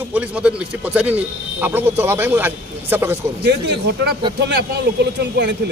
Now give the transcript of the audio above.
Police ମୋତେ କିଛି ପଚାରିନି, ଆପଣଙ୍କୁ ଦେବା ପାଇଁ ମୁଁ ଇଚ୍ଛା ପ୍ରକାଶ କରୁଛି। ଯେହେତୁ ଏ ଘଟଣା ପ୍ରଥମେ ଆପଣ ଲୋକଲୋଚନକୁ ଆଣିଥିଲେ।